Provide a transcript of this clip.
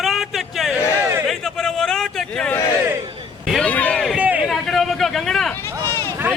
ಹೋರಾಟಕ್ಕೆ, ರೈತ ಪರ ಹೋರಾಟಕ್ಕೆ. ಆ ಕಡೆ ಹೋಗ್ಬೇಕು ಗಂಗಣ್ಣ.